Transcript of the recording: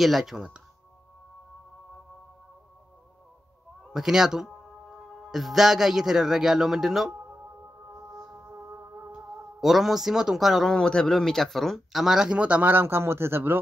የላቸው መጣ። ምክንያቱም እዛ ጋር እየተደረገ ያለው ምንድን ነው? ኦሮሞ ሲሞት እንኳን ኦሮሞ ሞተ ብለው የሚጨፍሩ፣ አማራ ሲሞት አማራ እንኳን ሞተ ተብሎ።